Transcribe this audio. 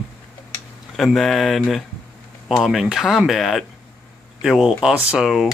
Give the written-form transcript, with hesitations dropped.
And then while I'm in combat, it will also